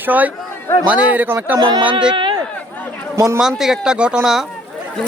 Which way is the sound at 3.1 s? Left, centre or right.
Right.